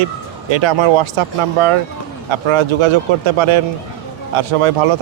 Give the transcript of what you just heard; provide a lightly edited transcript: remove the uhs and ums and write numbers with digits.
এটা আমার WhatsApp number, আপনারা যোগাযোগ করতে পারেন। আর সবাই ভালো।